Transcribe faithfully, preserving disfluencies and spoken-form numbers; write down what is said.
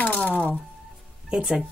It's a